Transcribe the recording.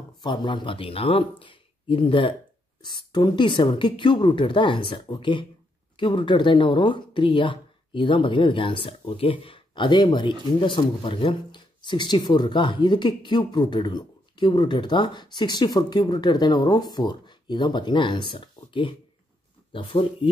ஃபார்முலான்னு பார்த்தீங்கன்னா இந்த 27க்கு cube root எடுத்தால் answer. Okay, cube root எடுத்தால் என்ன வரும்? 3யா? இதுதான் பார்த்தீங்கன்னா இதுக்கு ஆன்சர். ஓகே, அதே மாதிரி இந்த சமுக்கு பாருங்கள், 64 இருக்கா? இதுக்கு கியூப் ரூட் எடுக்கணும். கியூப் ரூட் எடுத்தால் 64 கியூப் ரூட் எடுத்தால் என்ன வரும்? 4. இதுதான் பார்த்தீங்கன்னா answer. Okay, therefore.